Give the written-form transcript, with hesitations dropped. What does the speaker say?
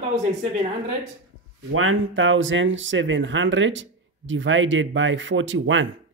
1700 divided by 41.